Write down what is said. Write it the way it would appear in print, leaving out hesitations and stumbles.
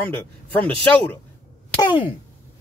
From the shoulder. Boom.